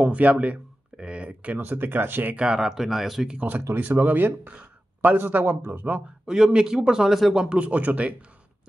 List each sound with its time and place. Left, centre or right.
0.0 s a sound: right
1.6 s speech: right
2.3 s speech: centre
3.8 s speech: right
6.2 s speech: centre